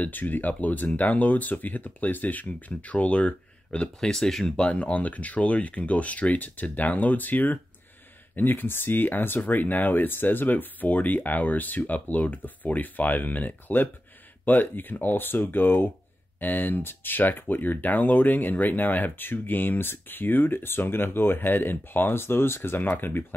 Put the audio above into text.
To the uploads and downloads. So if you hit the PlayStation controller or the PlayStation button on the controller, you can go straight to downloads here. And you can see as of right now, it says about 40 hours to upload the 45-minute clip, but you can also go and check what you're downloading. And right now I have two games queued, so I'm going to go ahead and pause those because I'm not going to be playing.